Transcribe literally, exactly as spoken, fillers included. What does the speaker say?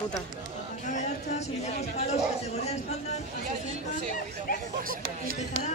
Puta. Acabe Archa, subiremos palos, categoría estándar a sesenta. Empezará.